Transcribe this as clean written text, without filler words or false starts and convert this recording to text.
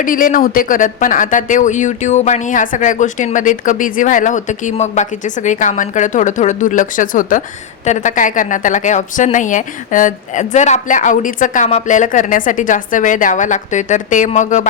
Delay नव्हते करत, पण आता ते यूट्यूब आणि ह्या सगळ्या गोष्टींमध्ये इतकं बिझी व्हायला होतं की मग बाकीचे सगळी कामांकडे थोडं थोडं दुर्लक्षच होतं. तर आता काय करणार, त्याला काही ऑप्शन नाही आहे. जर आपल्या आवडीचं काम आपल्याला करण्यासाठी जास्त वेळ द्यावा लागतोय तर ते मग.